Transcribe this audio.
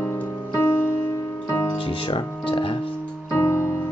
G sharp to F.